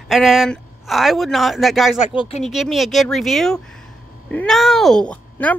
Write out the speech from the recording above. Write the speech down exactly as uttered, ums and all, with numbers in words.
And then I would not, that guy's like, well, can you give me a good review? No. Number